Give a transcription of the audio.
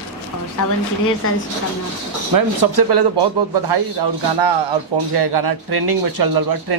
और सावन की ढेर सारी शुभकामनाएं। मैम, सबसे पहले तो बहुत बहुत बधाई और गाना और पवन भैया के गाना ट्रेंडिंग में चल रहा बा।